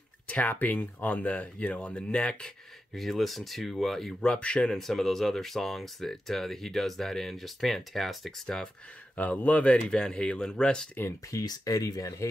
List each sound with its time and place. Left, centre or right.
0.3 s speech: left
2.9 s speech: centre
4.2 s speech: left
4.7 s speech: centre
9.1 s speech: left; by 10.9 s centre
11.3 s speech: left